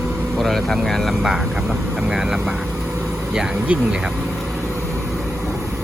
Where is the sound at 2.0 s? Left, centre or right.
Centre.